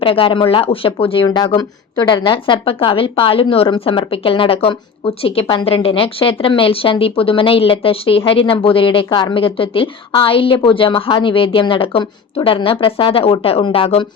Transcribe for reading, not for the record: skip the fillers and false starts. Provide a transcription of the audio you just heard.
പ്രകാരമുള്ള ഉഷപൂജയുണ്ടാകും. തുടർന്ന് സർപ്പക്കാവിൽ പാലും നൂറും സമർപ്പിക്കൽ നടക്കും. ഉച്ചയ്ക്ക് 12-ന് ക്ഷേത്രം മേൽശാന്തി പുതുമന ഇല്ലത്ത് ശ്രീഹരി നമ്പൂതിരിയുടെ കാർമ്മികത്വത്തിൽ ആയില്യപൂജ മഹാനിവേദ്യം നടക്കും. തുടർന്ന് പ്രസാദ ഊട്ട് ഉണ്ടാകും.